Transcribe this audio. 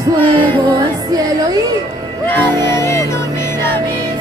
Fuego al cielo y nadie ilumina mi.